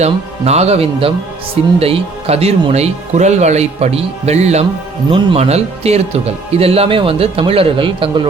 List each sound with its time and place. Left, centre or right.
0.0 s speech: right